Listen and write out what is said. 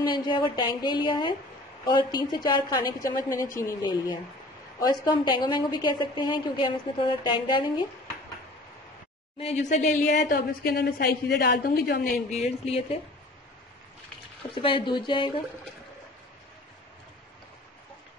मैंने जो है वो टैंक ले लिया है और 3 से 4 खाने के चम्मच मैंने चीनी ले लिया है। और इसको हम टैंगो मैंगो भी कह सकते हैं क्योंकि हम इसमें थोड़ा सा टैंक डालेंगे। मैंने जूसर ले लिया है, तो अब इसके अंदर मैं सारी चीज़ें डाल दूंगी जो हमने इंग्रेडिएंट्स लिए थे। सबसे पहले दूध जाएगा।